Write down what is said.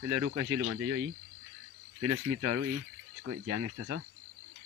यसलाई रुख ऐसेलु भन्छ यो। यी हेर्नुहोस् मित्रहरू, यी यसको झ्याङ यस्तो छ।